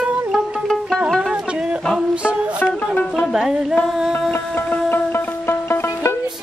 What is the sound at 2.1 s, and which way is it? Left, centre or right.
Music, right.